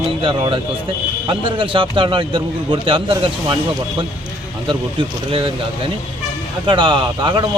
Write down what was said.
మీద రావడానికి వస్తే అందరు కలిసి ఆపుతాడు, ఇద్దరు ముగ్గురు కొడితే అందరు కలిసి వాడిని కూడా పట్టుకొని అందరు కొట్టి కొట్టలేదని కాదు, కానీ అక్కడ తాగడం.